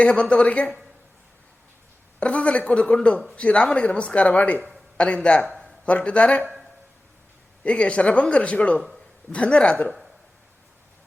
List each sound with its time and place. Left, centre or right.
0.0 s speech: left
2.1 s a man's voice: left
7.6 s speech: left